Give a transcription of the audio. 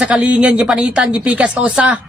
Sa kalingin, gipanitan, gipikas ka usa.